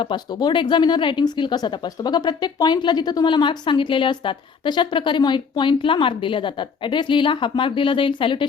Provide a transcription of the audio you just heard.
तपासतो? Board examiner writing skill कसा तपासतो? बघा, प्रत्येक पॉईंटला जिथं तुम्हाला मार्क्स सांगितलेले असतात, तशाच प्रकारे पॉईंटला मार्क दिले जातात. ॲड्रेस लिहिला, हाफ मार्क दिला जाईल. सॅल्युटेशन.